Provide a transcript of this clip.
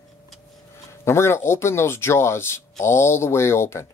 Then we're going to open those jaws all the way open.